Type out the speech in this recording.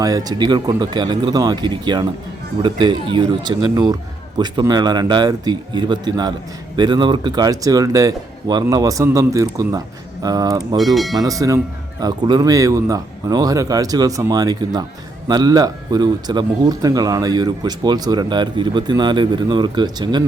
ചെടികൾ കൊണ്ടൊക്കെ അലങ്കൃതമാക്കിയിരിക്കുകയാണ് ഇവിടുത്തെ ഈ ഒരു ചെങ്ങന്നൂർ പുഷ്പമേള 2024. വരുന്നവർക്ക് കാഴ്ചകളുടെ വർണ്ണവസന്തം തീർക്കുന്ന, ഒരു മനസ്സിനും കുളിർമയേകുന്ന മനോഹര കാഴ്ചകൾ സമ്മാനിക്കുന്ന നല്ല ഒരു ചില മുഹൂർത്തങ്ങളാണ് ഈ ഒരു പുഷ്പോത്സവം 2024 വരുന്നവർക്ക് ചെങ്ങന്നൂർ.